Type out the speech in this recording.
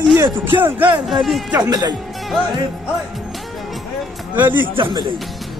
وكان غير غاليك تحمل عيب، غاليك تحمل عيب.